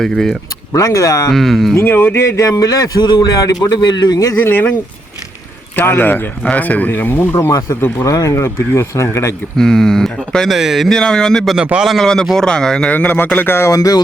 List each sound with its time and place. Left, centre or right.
0.0 s speech: centre
0.7 s speech: left
1.3 s speech: centre
1.7 s speech: left
2.5 s a man's voice: left
4.4 s speech: left
5.7 s speech: left
7.9 s speech: left
9.6 s speech: centre
11.5 s a man's voice: centre
11.9 s speech: centre
12.9 s speech: left
13.7 s speech: left